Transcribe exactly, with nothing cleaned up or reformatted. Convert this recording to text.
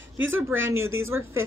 These are brand new. These were